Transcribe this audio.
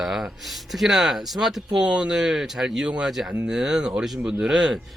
특히나 스마트폰을 잘 이용하지 않는 어르신분들은